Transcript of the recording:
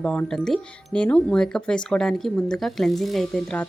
బాగుంటుంది. నేను మేకప్ వేసుకోవడానికి ముందుగా క్లెన్జింగ్ అయిపోయిన తర్వాత.